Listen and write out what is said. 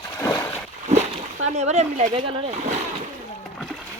পানি এবারে এমনি লাগে গেল রে।